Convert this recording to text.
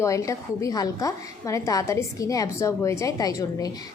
অয়েলটা খুবই হালকা, মানে তাড়াতাড়ি স্কিনে অ্যাবজর্ব হয়ে যায়, তাই জন্যে।